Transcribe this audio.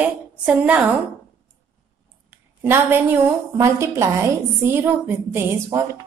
So now when you multiply 0 with this, what